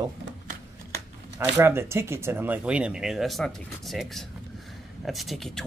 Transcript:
I grab the tickets and I'm like, wait a minute, that's not ticket 6. That's ticket